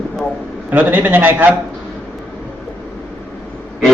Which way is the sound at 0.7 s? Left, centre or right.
Right.